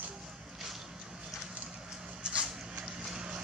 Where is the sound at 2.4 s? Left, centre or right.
Centre.